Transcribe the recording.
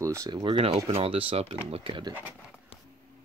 Exclusive. We're going to open all this up and look at it.